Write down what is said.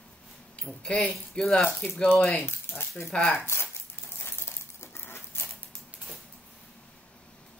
Okay, good luck. Keep going. Last three packs.